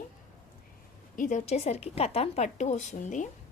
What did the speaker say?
ఇది వచ్చేసరికి కతాన్ పట్టు వస్తుంది.